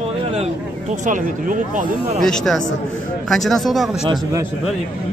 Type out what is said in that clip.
90 metr yo'qolib qoldi. 5 tasi. Qanchadan savdo qilishdi? Mana shu 1 2.